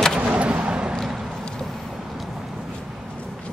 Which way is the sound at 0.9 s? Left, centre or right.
Centre.